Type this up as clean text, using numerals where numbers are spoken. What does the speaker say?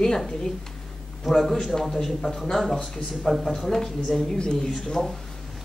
Est l'intérêt pour la gauche d'avantager le patronat lorsque c'est pas le patronat qui les a élus, mais justement